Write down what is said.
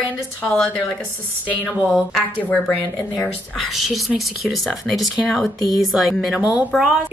Brand is Tala. They're like a sustainable activewear brand, and she just makes the cutest stuff. And they just came out with these like minimal bras.